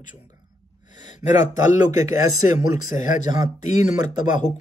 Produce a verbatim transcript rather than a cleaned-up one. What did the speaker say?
पूछूंगा। मेरा ताल्लुक एक ऐसे मुल्क से है जहां तीन मर्तबा।